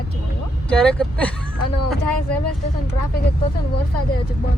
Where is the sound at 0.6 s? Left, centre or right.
Centre.